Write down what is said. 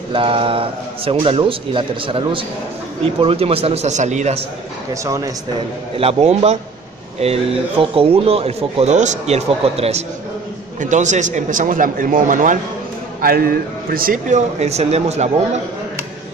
La segunda luz y la tercera luz. Y por último están nuestras salidas, que son la bomba, el foco 1, el foco 2 y el foco 3. Entonces empezamos el modo manual. Al principio encendemos la bomba.